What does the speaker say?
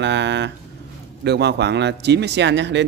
Là được vào khoảng là 90 cm nhé, lên.